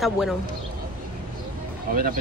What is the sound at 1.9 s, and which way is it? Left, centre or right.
Speech, right.